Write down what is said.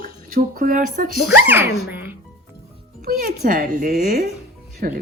Çok koyarsak şişer. Bu kadar mı? Bu yeterli. Şöyle.